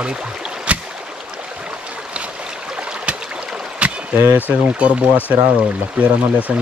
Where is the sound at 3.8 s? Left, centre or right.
Right.